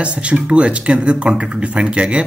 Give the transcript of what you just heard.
Section 2H के अंतर्गत contract को डिफाइन किया गया।